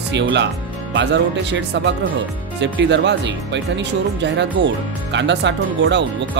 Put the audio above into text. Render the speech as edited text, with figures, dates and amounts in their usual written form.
Yeola. बाजारओटे shade सभागृह, safety दरवाजे, Paithani showroom, जाहिरात बोर्ड, कांदा साठवण गोडाऊन व.